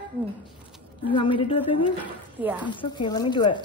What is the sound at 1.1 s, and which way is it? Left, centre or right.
Speech, centre.